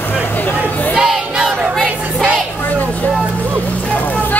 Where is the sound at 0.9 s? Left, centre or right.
Centre.